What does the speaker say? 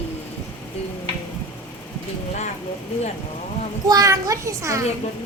ดึงลากรถเลื่อนอ๋อ กวางข้อที่สาม เขาเรียกรถ